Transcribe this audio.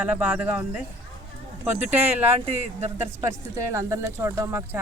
చాలా బాధగా ఉంది. పొద్దుటే ఇలాంటి దురదృష్ట పరిస్థితులు అందరినీ చూడడం మాకు.